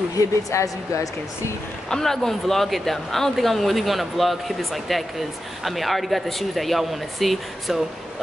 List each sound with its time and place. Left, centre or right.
0.5 s a woman's voice: left
1.9 s speech: centre